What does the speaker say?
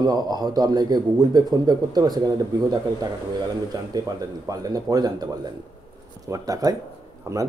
হয়তো আপনাকে Google pay, PhonePe করতে হবে, সেখানে একটা বৃহৎ আকারে টাকা ঢুকে গেল, আপনি জানতে পারলেন না, পরে জানতে পারলেন তোমার টাকায় আপনার।